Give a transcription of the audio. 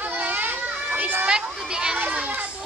Respect to the animals.